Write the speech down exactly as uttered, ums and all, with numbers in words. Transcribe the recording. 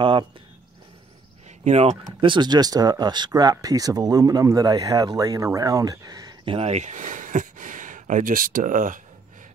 Uh, you know, this is just a, a scrap piece of aluminum that I had laying around, and I, I just uh,